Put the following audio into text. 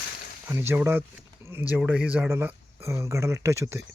आणि जेवढं ही झाडाला घडाला टच होते.